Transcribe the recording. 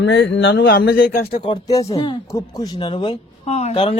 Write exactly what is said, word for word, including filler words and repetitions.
নানু ভাই, আপনি যে এই কাজটা করতে আছেন খুব খুশি নানু ভাই, কারণ।